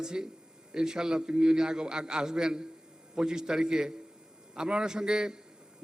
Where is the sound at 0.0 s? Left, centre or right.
Centre.